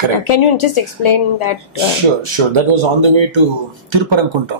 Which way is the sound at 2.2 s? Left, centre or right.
Right.